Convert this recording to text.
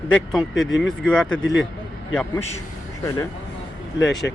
Deck tongue dediğimiz güverte dili yapmış. Şöyle L şeklinde.